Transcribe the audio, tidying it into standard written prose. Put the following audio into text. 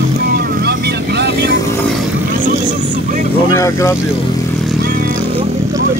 Romy Agravio. Romy Agravio.